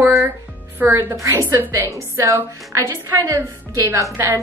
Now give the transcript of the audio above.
For the price of things. So I just kind of gave up at the end.